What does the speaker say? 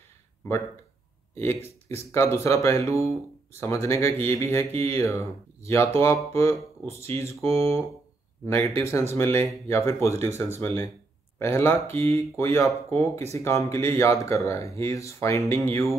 But एक इसका दूसरा पहलू समझने का कि ये भी है कि या तो आप उस चीज़ को नेगेटिव सेंस में लें या फिर पॉजिटिव सेंस में लें। पहला कि कोई आपको किसी काम के लिए याद कर रहा है, he is finding you.